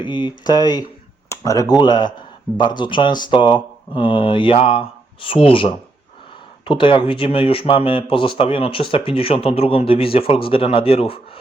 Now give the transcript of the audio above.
I tej regule bardzo często ja służę. Tutaj, jak widzimy, już mamy pozostawioną 352. Dywizję Volksgrenadierów.